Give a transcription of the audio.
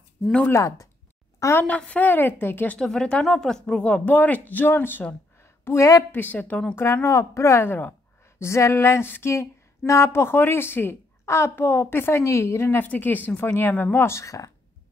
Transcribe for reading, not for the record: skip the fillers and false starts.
Νούλαντ. Αναφέρεται και στο Βρετανό Πρωθυπουργό Μπόρις Τζόνσον που έπεισε τον Ουκρανό πρόεδρο Ζελένσκι να αποχωρήσει από πιθανή ειρηνευτική συμφωνία με Μόσχα.